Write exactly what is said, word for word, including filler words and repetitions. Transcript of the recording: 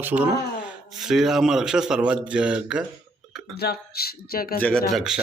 చూద్దాము. శ్రీరామ రక్ష సర్వజగ ద్రక్ష జగ జగద్రక్ష.